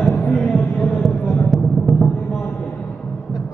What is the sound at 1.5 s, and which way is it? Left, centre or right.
Music, centre.